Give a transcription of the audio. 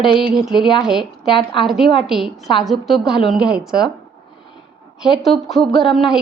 कढई घेतलेली आहे, त्यात अर्धी वाटी साजूक तूप घालून घ्यायचं. हे तूप खूप गरम नाही.